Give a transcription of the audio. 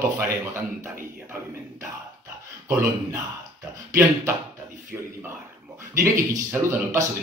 Faremo tanta via pavimentata, colonnata, piantata di fiori di marmo, di vecchi che ci salutano al passo di